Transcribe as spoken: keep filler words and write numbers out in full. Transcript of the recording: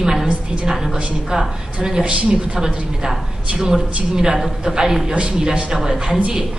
하면서 되지는 않을 것이니까 저는 열심히 부탁을 드립니다. 지금, 지금이라도 빨리 열심히 일하시라고요. 단지.